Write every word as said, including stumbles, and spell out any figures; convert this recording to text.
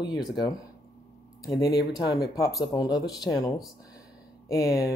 Years ago. And then every time it pops up on other channels, and